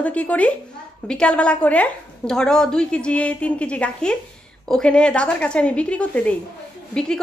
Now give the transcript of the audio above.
কি করি, বিকালবেলা করে ধরো 2 কেজি 3 কেজি গাখির ওখানে দাদার কাছে আমি বিক্রি করতে দেই। বিক্রি।